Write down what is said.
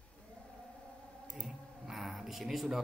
Oke. Nah, di sini sudah.